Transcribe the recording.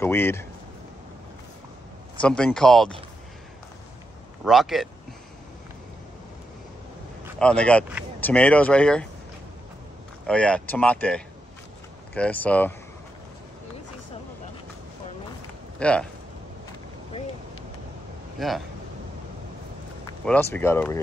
A weed. Something called rocket. Oh, and they got tomatoes right here. Oh yeah, tomate. Okay, so. You can see some of them for me. Yeah. Right here. Yeah. What else we got over here?